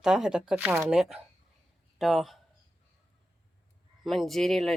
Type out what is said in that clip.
ഇതൊക്കെ കാണുക കേട്ടോ. മഞ്ചേരിയുള്ള.